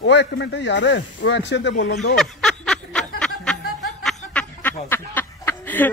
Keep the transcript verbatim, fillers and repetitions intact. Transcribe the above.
ओ एक मिनट यार, वो एक्शन ते बोलन दो। बस।